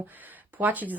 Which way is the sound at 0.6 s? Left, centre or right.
Right.